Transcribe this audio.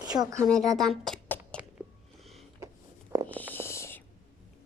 Şu kameradan.